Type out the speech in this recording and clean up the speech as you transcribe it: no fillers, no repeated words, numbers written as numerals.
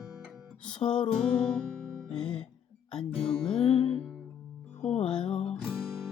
서로의 안녕을 보아요.